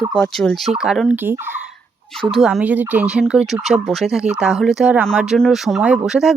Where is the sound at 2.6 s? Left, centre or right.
Centre.